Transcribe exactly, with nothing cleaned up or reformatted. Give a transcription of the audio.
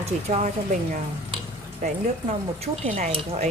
Chỉ cho cho mình đấy nước nó một chút thế này thôi.